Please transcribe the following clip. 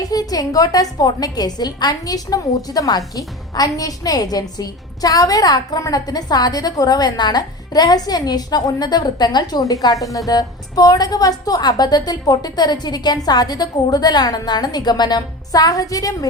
ഡൽഹി ചെങ്കോട്ട സ്ഫോടന കേസിൽ അന്വേഷണം ഊർജിതമാക്കി അന്വേഷണ ഏജൻസി. ചാവേർ ആക്രമണത്തിന് സാധ്യത കുറവെന്നാണ് രഹസ്യാന്വേഷണ ഉന്നത വൃത്തങ്ങൾ ചൂണ്ടിക്കാട്ടുന്നത്. സ്ഫോടക വസ്തു അബദ്ധത്തിൽ പൊട്ടിത്തെറിച്ചിരിക്കാൻ സാധ്യത കൂടുതലാണെന്നാണ് നിഗമനം. സാഹചര്യം.